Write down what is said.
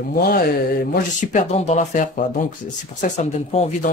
Moi, je suis perdante dans l'affaire, quoi. Donc, c'est pour ça que ça me donne pas envie d'en